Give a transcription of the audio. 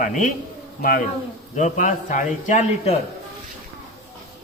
पाणी मावेल. जवळपास 4.5 लिटर.